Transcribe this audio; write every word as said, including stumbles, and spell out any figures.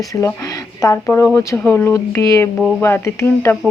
ছিল। তারপরেও হচ্ছে হলুদ, বিয়ে, বউ ভাত, তিনটা।